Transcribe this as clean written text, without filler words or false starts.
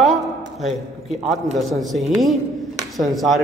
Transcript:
है, क्योंकि आत्मदर्शन से ही संसार।